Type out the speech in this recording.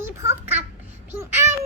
พบกับพิงอัน